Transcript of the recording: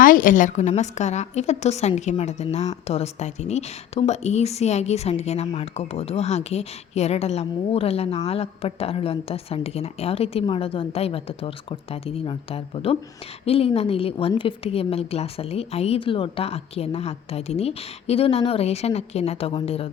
Hi ಎಲ್ಲರಿಗೂ ನಮಸ್ಕಾರ. ಇವತ್ತು ಸಂಡಿಗೆ ಮಾಡೋದನ್ನು ತೋರಿಸ್ತಾ ಇದ್ದೀನಿ. ತುಂಬ ಈಸಿಯಾಗಿ ಸಂಡಿಗೆನ ಮಾಡ್ಕೋಬೋದು. ಹಾಗೆ ಎರಡಲ್ಲ ಮೂರಲ್ಲ ನಾಲ್ಕು ಪಟ್ಟು ಅರಳುವಂಥ ಸಂಡಿಗೆನ ಯಾವ ರೀತಿ ಮಾಡೋದು ಅಂತ ಇವತ್ತು ತೋರಿಸ್ಕೊಡ್ತಾ ಇದ್ದೀನಿ, ನೋಡ್ತಾ ಇರ್ಬೋದು. ಇಲ್ಲಿ ನಾನು 150 ml ಗ್ಲಾಸಲ್ಲಿ 5 ಲೋಟ ಅಕ್ಕಿಯನ್ನು ಹಾಕ್ತಾಯಿದ್ದೀನಿ. ಇದು ನಾನು ರೇಷನ್ ಅಕ್ಕಿಯನ್ನು ತೊಗೊಂಡಿರೋದು.